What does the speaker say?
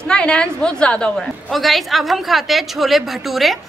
ना एनहांस बहुत ज्यादा हो रहा है। और गाइस अब हम खाते हैं छोले भटूरे।